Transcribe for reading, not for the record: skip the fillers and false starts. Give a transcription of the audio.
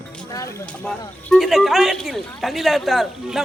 அம்மா, இந்த காலத்தில் தண்ணி தாகத்தால்.